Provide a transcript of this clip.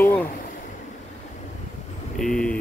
E